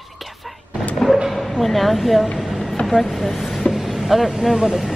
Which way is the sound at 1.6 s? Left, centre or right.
Centre.